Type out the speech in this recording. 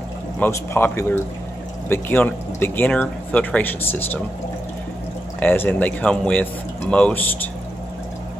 Most popular beginner filtration system, as in they come with most